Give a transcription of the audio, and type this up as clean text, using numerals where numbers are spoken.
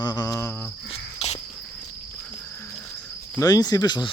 No i nic nie wyszło.